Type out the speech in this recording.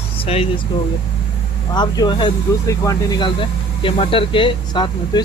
Size इसका हो गया। आप जो है दूसरी क्वांटिटी निकालते हैं कि मटर के साथ में, तो।